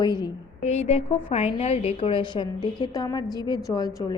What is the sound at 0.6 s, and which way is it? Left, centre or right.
A woman's voice, left.